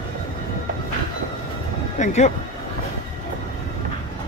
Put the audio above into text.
Thank you.